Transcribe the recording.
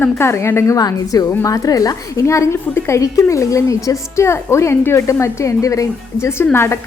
നമുക്ക് അറിയാണ്ടെങ്കിൽ വാങ്ങിച്ചു പോകും. മാത്രമല്ല, ഇനി ആരെങ്കിലും ഫുഡ് കഴിക്കുന്നില്ലെങ്കിൽ ജസ്റ്റ് ഒരു എൻഡ് തൊട്ട് മറ്റേ എൻഡ് വരെ ജസ്റ്റ് നടക്കാൻ.